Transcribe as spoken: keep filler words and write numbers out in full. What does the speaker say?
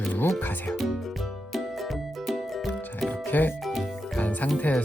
쭉 가세요. 자, 이렇게 간 상태에서.